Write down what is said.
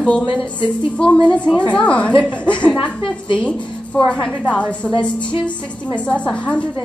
Full minutes? 60 full minutes hands-on, not 50, for $100. So that's 2 60 minutes. So that's 100.